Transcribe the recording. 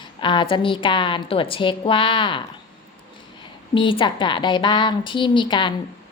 จะมีการตรวจเช็คว่า มีจักระใดบ้างที่มีการ